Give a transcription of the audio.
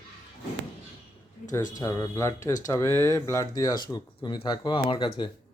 Test হবে, blood test হবে, blood দিয়ে আসুক, তুমি থাকো আমার কাছে।